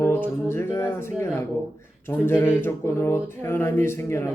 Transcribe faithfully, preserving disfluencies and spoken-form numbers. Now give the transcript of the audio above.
존재가 생겨나고 존재를 조건으로 태어남이 생겨나고.